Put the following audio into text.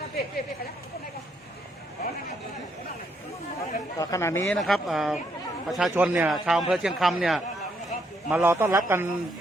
ก็ขณะนี้นะครับ ประชาชนเนี่ยชาวอำเภอเชียงคำเนี่ย มารอต้อนรับกัน